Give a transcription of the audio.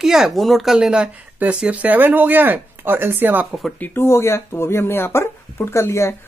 किया है वो नोट कर लेना है। तो HCF 7 हो गया है और LCM आपको 42 हो गया है, तो वो भी हमने यहाँ पर पुट कर लिया है।